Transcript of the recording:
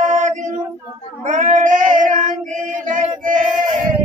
बाग नूं बड़े रंग लगे।